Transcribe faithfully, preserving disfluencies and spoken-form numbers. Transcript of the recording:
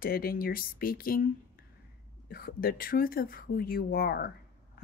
And you're speaking the truth of who you are.